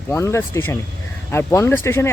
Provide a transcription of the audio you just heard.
বনগাঁ স্টেশনে। আর বনগাঁ স্টেশনে।